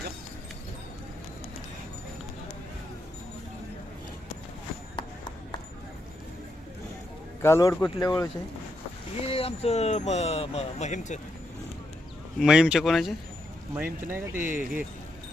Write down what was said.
कालवड कुठल्या ओळखचे? हे आमचं महिमचं. महिमच्या कोणाचे? महिमचं नाही का ते हे.